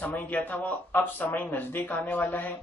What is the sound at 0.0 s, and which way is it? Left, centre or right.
Speech, left.